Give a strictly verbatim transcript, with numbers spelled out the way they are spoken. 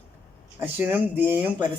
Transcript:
അശ്വിനും ദിയയും പരസ്പരം.